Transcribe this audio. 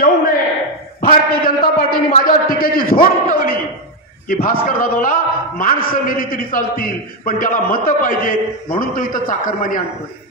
येऊ नये. भारतीय जनता पार्टीने माझ्या टीकेची झोड उठवली की भास्कर जाधवला माणसं मेली तरी चालतील, पण त्याला मतं पाहिजेत, म्हणून तो इथं चाकरमानी आणतोय.